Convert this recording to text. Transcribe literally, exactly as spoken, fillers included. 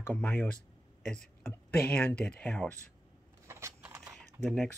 Michael Myers' abandoned house. The next